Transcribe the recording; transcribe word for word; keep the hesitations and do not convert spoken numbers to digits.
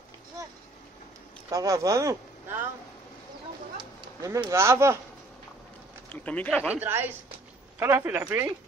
Tá gravando? Não. Não me grava. Eu tô me gravando. Aqui atrás. Cadê o refri? Refri aí?